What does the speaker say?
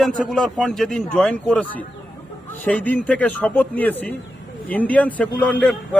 Secular front যেদিন join করেছি সেই দিন থেকে শপথ নিয়েছি ইন্ডিয়ান সেকুলার।